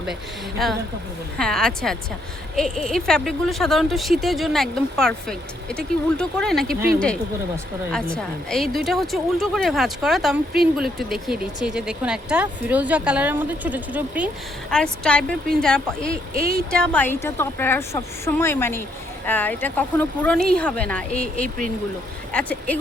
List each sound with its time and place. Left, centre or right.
0.6 s speech: centre
8.1 s speech: centre
16.3 s speech: right
16.7 s a woman's voice: centre